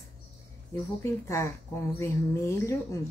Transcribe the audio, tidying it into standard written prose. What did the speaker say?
Eu vou pintar com vermelho, um.